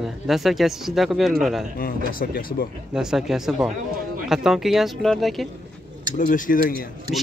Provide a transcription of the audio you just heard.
Dastlabkasi ichida qilib berilaveradi. Ha, dastlabkasi bor. Dastlabkasi bor. Qayerdan olib kelgansiz bularni, aka? Bular Beshkentdan kelgan.